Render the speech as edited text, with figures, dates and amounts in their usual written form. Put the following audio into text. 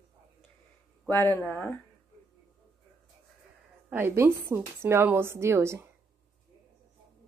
Guaraná. Aí, bem simples, meu almoço de hoje.